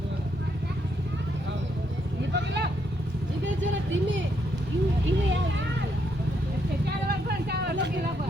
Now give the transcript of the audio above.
ચાર વાર પણ ચાર વાર પગે લાગવા.